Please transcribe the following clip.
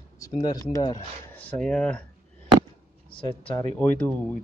Sebentar, sebentar. Saya cari, oh itu.